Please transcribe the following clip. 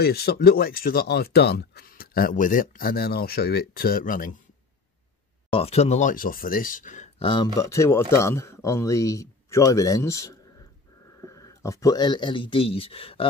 You some little extra that I've done with it, and then I'll show you it running. I've turned the lights off for this, but I'll tell you what I've done on the driving ends. I've put LEDs.